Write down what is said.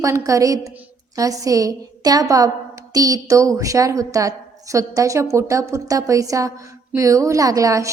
पण करीत असे. त्या बाबतीत तो हुशार होता. स्वतःच्या पोटापुरता पैसा मिळवू लागला.